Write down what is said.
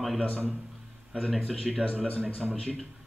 Mahila Sangh as an Excel sheet as well as an XML sheet.